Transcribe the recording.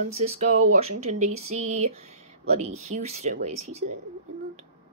Francisco, Washington, D.C., bloody Houston. Wait, is Houston inland?